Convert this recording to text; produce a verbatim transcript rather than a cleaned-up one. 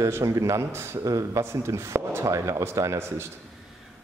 Schon genannt. Was sind denn Vorteile aus deiner Sicht?